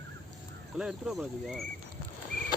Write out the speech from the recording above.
எல்லாம் எடுத்துருவா பாலாஜிங்க.